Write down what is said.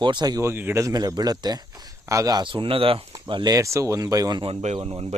ಫೋರ್ಸಾಗಿ ಹೋಗಿ ಗಿಡದ ಮೇಲೆ ಬೀಳುತ್ತೆ. ಆಗ ಆ ಸುಣ್ಣದ layers one by one, one by one, one by.